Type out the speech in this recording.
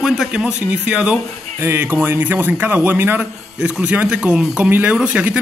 Cuenta que hemos iniciado, como iniciamos en cada webinar, exclusivamente con 1.000 euros, y aquí tenemos.